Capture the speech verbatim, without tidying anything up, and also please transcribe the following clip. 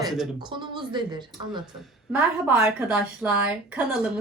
Evet, Bahsedelim. Konumuz nedir? Anlatın. Merhaba arkadaşlar, kanalımıza.